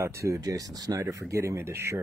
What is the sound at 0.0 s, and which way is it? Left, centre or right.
Speech, right.